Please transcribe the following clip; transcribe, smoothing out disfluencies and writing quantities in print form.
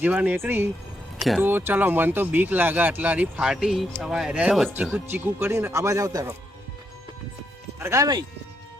જેવા નીકળી. તો ચલો, મન તો બીક લાગે આટલા ફાટી. હવે એને ચીકુ ચીકુ કરીને આવાજ આવતા રહો. હરખાય ભાઈ.